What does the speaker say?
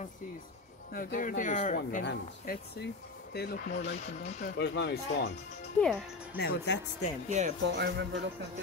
These. Now there they are in Etsy. They look more like them, don't they? Where's Mommy's swan? Here. Now that's them. Yeah, but I remember looking at